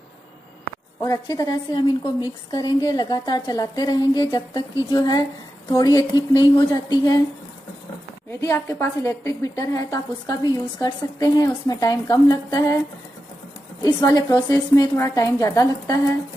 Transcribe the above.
और अच्छी तरह से हम इनको मिक्स करेंगे, लगातार चलाते रहेंगे जब तक कि जो है थोड़ी ये थिक नहीं हो जाती है। यदि आपके पास इलेक्ट्रिक बीटर है तो आप उसका भी यूज कर सकते हैं, उसमें टाइम कम लगता है। इस वाले प्रोसेस में थोड़ा टाइम ज्यादा लगता है।